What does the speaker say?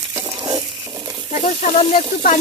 এখন সামান্য একটু পানি।